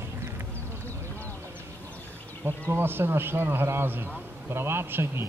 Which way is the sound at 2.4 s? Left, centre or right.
Right.